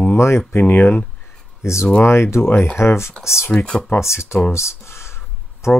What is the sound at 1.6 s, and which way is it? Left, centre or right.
Speech, left.